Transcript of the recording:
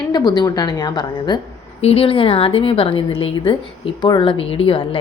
എന്റെ ബുദ്ധിമുട്ടാണ് ഞാൻ പറഞ്ഞത്. വീഡിയോയിൽ ഞാൻ ആദ്യമേ പറഞ്ഞിരുന്നില്ലേ, ഇത് ഇപ്പോഴുള്ള വീഡിയോ അല്ല.